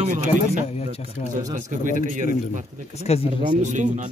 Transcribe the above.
ቀነሰ ያቺ 10 እስከዚህ ድረስ።